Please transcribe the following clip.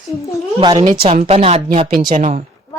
వారిని చంపనాజ్ఞాపించెను.